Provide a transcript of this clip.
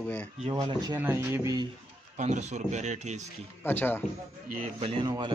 हुए हैं। ये वाला चैन है, ये भी 1500 रुपये रेट है इसकी। अच्छा। ये बलेनो वाला।